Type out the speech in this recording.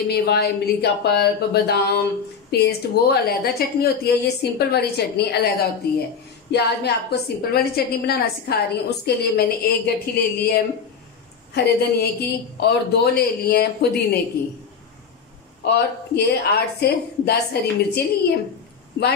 मेवा, इमली का पल्प, बादाम पेस्ट, वो अलहदा चटनी होती है। ये सिंपल वाली चटनी अलहदा होती है। ये आज मैं आपको सिंपल वाली चटनी बनाना सिखा रही हूँ। उसके लिए मैंने एक गट्ठी ले ली है हरे धनिए की और दो ले लिए हैं पुदीने की और ये 8 से 10 हरी मिर्चें ली हैं। 1।